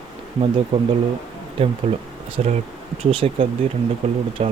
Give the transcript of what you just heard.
మధ్య కొండలు, టెంపుల్. అసలు చూసే కొద్దీ రెండు కళ్ళు కూడా.